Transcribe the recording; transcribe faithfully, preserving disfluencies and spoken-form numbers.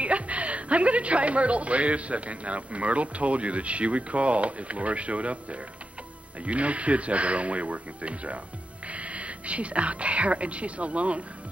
I'm going to try Myrtle's. Wait a second. Now, Myrtle told you that she would call if Laura showed up there. Now, you know kids have their own way of working things out. She's out there, and she's alone.